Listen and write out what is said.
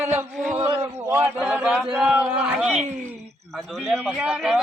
Border જવાની. આ જોલે.